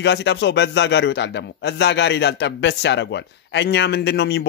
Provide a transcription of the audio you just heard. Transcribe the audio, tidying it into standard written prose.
ጋር ሲጠብሰው በዛ ጋር ይወጣል፣ ደግሞ እዛ ጋር ይሄዳል፣ ጠበስ ያደርገዋል። እኛ ምንድን ነው?